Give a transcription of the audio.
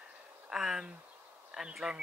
And long